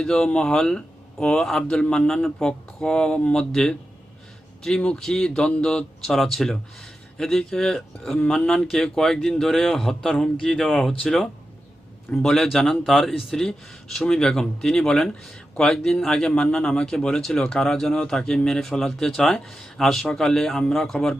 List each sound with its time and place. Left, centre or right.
0.0 s speech: centre
4.9 s speech: centre